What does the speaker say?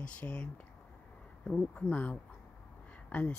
Ashamed. They won't come out. And